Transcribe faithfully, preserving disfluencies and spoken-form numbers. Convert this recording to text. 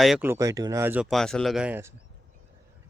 આ એકલું કાઢ્યું ને આ જો પાંચ અલગ અહીંયા છે.